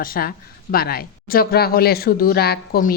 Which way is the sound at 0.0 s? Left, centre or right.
Left.